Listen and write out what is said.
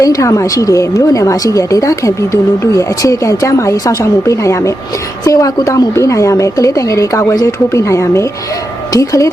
သိန်းထားမှာရှိတဲ့မြို့နယ်မှာရှိတဲ့ဒေသခံပြည်သူလူထုရဲ့အခြေခံကျန်းမာရေးစောင့်ရှောက်မှုပေးနိုင်ရမယ်။ဆေးဝါးကုသမှုပေးနိုင်ရမယ်။ကလေးသူငယ်တွေကာကွယ်ဆေးထိုးပေးနိုင်ရမယ်။ဒီကလေး